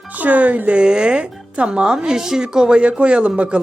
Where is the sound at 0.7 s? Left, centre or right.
Right.